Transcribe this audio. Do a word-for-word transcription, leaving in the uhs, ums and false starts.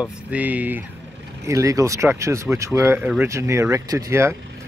Of the illegal structures which were originally erected here.